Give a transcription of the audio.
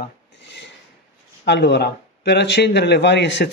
Allora, per accendere le varie sezioni.